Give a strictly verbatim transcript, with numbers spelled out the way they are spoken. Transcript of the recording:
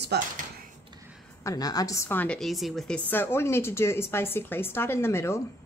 But I don't know, I just find it easy with this. So all you need to do is basically start in the middle.